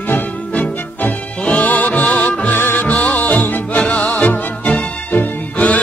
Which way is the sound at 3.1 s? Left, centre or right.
Left.